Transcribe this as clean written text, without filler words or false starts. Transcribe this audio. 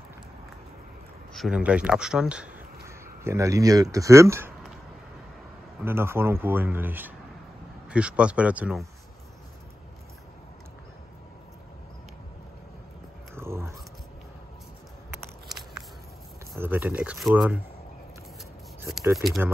Schön im gleichen Abstand. Hier in der Linie gefilmt und dann nach vorne irgendwo hingelegt. Viel Spaß bei der Zündung. So. Also bei den Explodern ist ja deutlich mehr